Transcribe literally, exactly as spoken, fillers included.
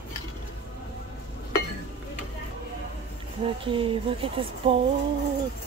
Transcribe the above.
Looky, look at this bowl.